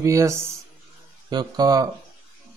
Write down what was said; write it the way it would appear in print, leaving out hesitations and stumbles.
యొక్క.